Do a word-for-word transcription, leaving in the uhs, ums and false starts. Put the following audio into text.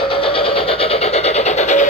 (no speech)